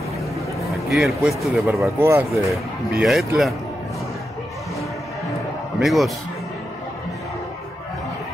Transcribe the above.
Aquí el puesto de barbacoas de Villa Etla. Amigos.